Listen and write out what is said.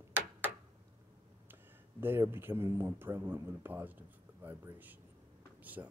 They are becoming more prevalent with a positive vibration. So.